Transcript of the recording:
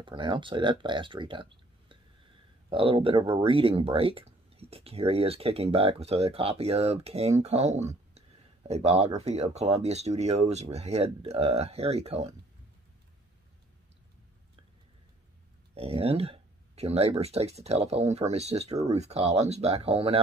Pronounce. Say that fast three times. A little bit of a reading break. Here he is kicking back with a copy of King Cohn, a biography of Columbia Studios head Harry Cohn. And Jim Nabors takes the telephone from his sister, Ruth Collins, back home in